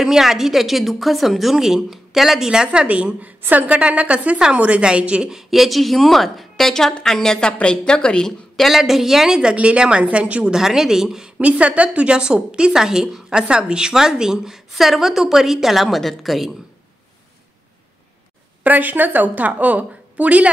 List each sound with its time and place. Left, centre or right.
0.0 s a woman's voice: centre
2.5 s a woman's voice: centre
5.3 s a woman's voice: centre
8.5 s a woman's voice: centre; by 10.5 s right
10.5 s a woman's voice: centre
11.2 s a woman's voice: right; by 16.5 s centre
18.6 s a woman's voice: right